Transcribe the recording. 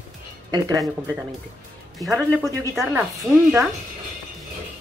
El cráneo completamente. Fijaros, le he podido quitar la funda.